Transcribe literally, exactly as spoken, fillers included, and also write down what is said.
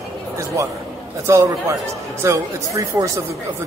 Is water. That's all it requires. So it's three-fourths of the, of the